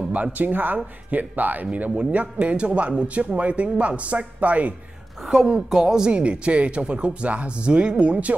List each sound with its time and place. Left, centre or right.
0.1 s speech: right
5.7 s speech: centre